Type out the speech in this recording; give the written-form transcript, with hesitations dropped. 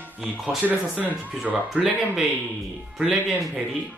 이 거실에서 쓰는 디퓨저가 블랙앤베리.